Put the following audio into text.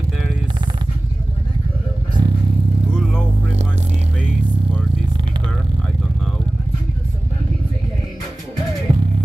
There is too low frequency bass for this speaker, I don't know.